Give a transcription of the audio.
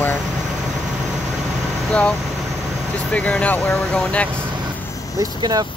So, just figuring out where we're going next. At least we can have